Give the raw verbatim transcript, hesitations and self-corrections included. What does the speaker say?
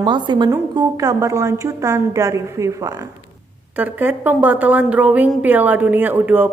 Masih menunggu kabar lanjutan dari FIFA. Terkait pembatalan drawing Piala Dunia U dua.